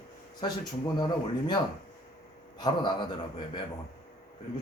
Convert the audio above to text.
사실 중고나라 올리면 바로 나가더라고요, 매번. 그리고.